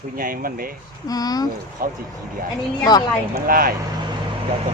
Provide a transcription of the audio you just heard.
ผู้ใหญ่มันเด้ อืม เออเขาสิขี้เดียด อันนี้เลี้ยงอะไร เออมันไล่เจ้าต้อง